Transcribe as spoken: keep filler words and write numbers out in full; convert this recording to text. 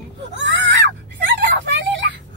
Ah, se on välillä.